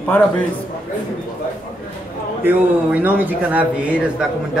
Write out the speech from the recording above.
Parabéns. Eu, em nome de Canavieiras, da comunidade